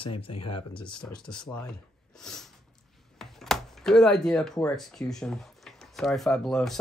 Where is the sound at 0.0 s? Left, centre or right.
Centre.